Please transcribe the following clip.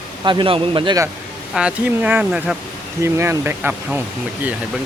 พาพี่น้องเบิ่งบรรยากาศทีมงานนะครับ ทีมงาน backup เฮาเมื่อกี้ให้เบิ่ง